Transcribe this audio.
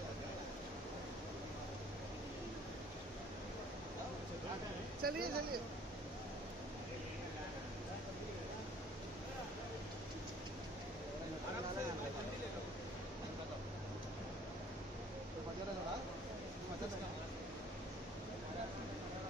चलिए चलिए।